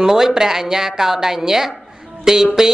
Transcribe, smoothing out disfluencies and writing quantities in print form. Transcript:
1 ព្រះអញ្ញាកោដញ្ញៈ ទី